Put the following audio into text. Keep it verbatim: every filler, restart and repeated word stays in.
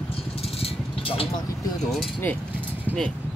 Kat rumah kita tu, ni. Ni.